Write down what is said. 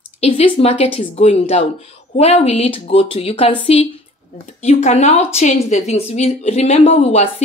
If this market is going down, where will it go to? You can see, you can now change the things. We remember we were